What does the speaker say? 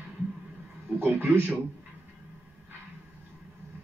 In conclusion,